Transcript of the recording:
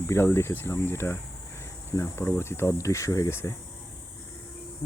বিড়াল দেখেছিলাম, যেটা না পরবর্তীতে অদৃশ্য হয়ে গেছে।